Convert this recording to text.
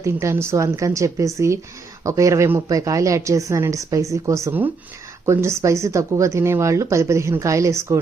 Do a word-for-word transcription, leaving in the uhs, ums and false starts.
తింటాను. సో అందుకని చెప్పేసి ఒక ఇరవై ముప్పై కాయలు యాడ్ చేసానండి స్పైసీ కోసము. కొంచెం స్పైసీ తక్కువగా తినేవాళ్ళు పది పదిహేను కాయలు వేసుకోండి.